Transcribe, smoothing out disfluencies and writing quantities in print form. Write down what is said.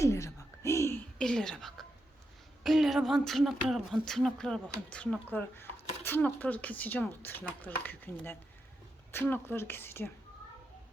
Ellere bak. Hii, ellere bak. Ellere bakın, tırnaklara bakın, tırnaklara bakın, tırnaklara. Tırnakları keseceğim bu tırnakları kökünden. Tırnakları keseceğim.